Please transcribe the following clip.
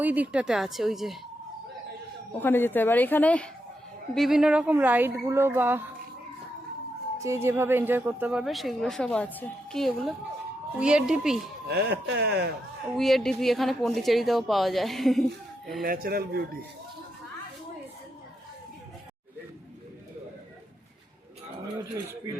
ওই দিকটাতে আছে, ওই যে ওখানে যেতে হবে। আর এখানে বিভিন্ন রকম রাইডগুলো বা যে যেভাবে এনজয় করতে পারবে সেগুলো সব আছে। কি এগুলো? উইয়ের ঢিপি, উইয়ের ঢিপি এখানে পন্ডিচেরিতেও পাওয়া যায়। Natural beauty. আমি হচ্ছে স্পিড।